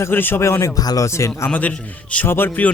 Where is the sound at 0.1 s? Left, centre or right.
Left.